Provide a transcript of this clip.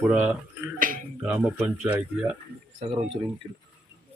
ಪುರ ಗ್ರಾಮ ಪಂಚಾಯಿತಿಯ ಸಾಗರ ಒಂಚೂರು ಹಿಂಗೆ.